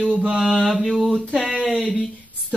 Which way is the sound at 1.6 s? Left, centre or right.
Centre.